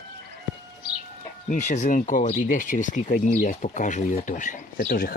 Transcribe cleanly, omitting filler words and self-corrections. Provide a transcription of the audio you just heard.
Він ще зеленковатий, десь через кілька днів я покажу його теж. Це теж.